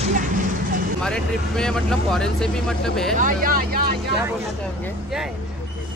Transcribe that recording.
हमारे ट्रिप में मतलब फॉरेन से भी मतलब है. क्या बोलना चाहेंगे?